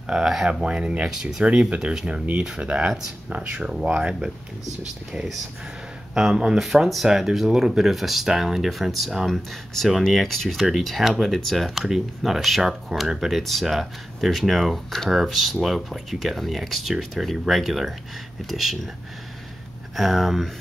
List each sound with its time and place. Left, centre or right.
0.0 s speech: centre
6.1 s speech: centre
20.0 s speech: centre